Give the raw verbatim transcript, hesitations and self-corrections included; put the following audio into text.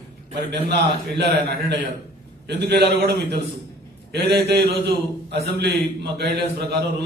మరి నిన్న వెళ్ళారు, ఆయన అటెండ్ అయ్యారు. ఎందుకు వెళ్ళారో కూడా మీకు తెలుసు. ఏదైతే ఈ రోజు assembly guide lines ప్రకారం.